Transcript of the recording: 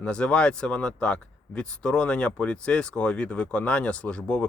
Називається вона так: "Відсторонення поліцейського від виконання службових